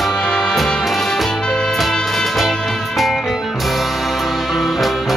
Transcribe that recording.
(no speech)